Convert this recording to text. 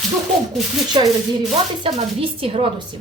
Духовку включаю розігріватися на 200 градусів.